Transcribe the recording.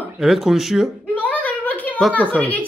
Evet, konuşuyor. Bir ona da bir bakayım, ondan sonra Bak bakalım.